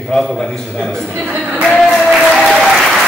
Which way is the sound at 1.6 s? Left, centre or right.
Centre.